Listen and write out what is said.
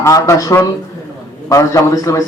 8 আসন বাংলাদেশ জামাত ইসলামের।